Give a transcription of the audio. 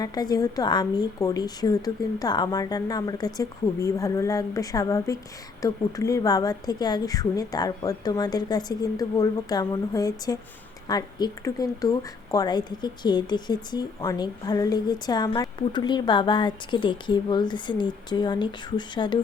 রান্নাটা যেহেতু আমি করি সেহেতু কিন্তু আমার রান্না আমার কাছে খুবই ভালো লাগবে স্বাভাবিক। তো পুটুলির বাবার থেকে আগে শুনে তারপর তোমাদের কাছে কিন্তু বলবো কেমন হয়েছে। আর একটু কিন্তু কড়াই থেকে খেয়ে দেখেছি, অনেক ভালো লেগেছে আমার। পুটুলির বাবা আজকে দেখেই বলতেছে নিশ্চয়ই অনেক সুস্বাদু।